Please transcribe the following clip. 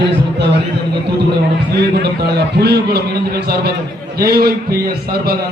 செலுத்த வருகை தூத்துக்குடி மாவட்டம் ஸ்ரீவைகுண்டம் தாலுகா புளியங்குளம் இளைஞர்கள் சார்பாக JYPS சார்பாக.